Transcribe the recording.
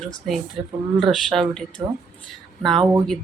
ಸ್ನೇಹಿತರೆ, full rush ಆಗ್ಬಿಟ್ಟಿತ್ತು. ನಾವು ಹೋಗಿದ್ದು.